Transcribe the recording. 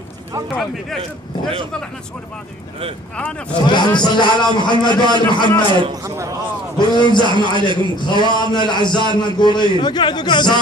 عمي ليش نضل إحنا نسولف هذه؟ أنا اللهم صل على محمد وال محمد. بدون زحمة عليكم خوالنا الأعزاء المنقولين. اقعد.